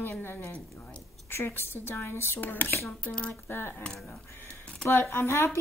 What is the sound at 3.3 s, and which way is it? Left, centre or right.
Speech, left.